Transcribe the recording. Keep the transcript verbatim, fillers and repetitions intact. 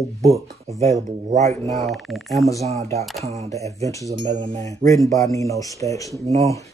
Book available right now on Amazon dot com, The Adventures of Melanin Man, written by Nino Stacks. You know,